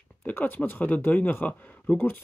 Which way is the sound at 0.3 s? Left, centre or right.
Left.